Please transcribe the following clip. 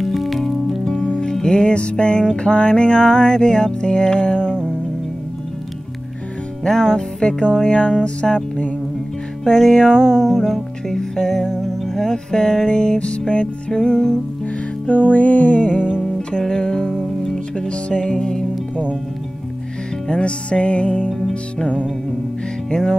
Years spent climbing ivy up the elm, now a fickle young sapling where the old oak tree fell, her fair leaves spread through the winter looms with the same cold and the same snow in the